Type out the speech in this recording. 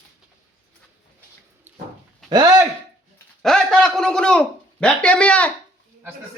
এই এই তারা কোনো কোনো ব্যাগটি আমি আয়।